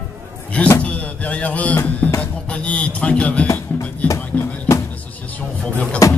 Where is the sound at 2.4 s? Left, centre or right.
Centre.